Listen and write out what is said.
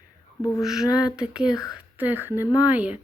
Бо вже таких тих немає.